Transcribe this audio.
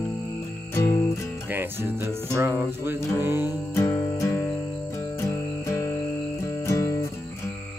Dances the frogs with me.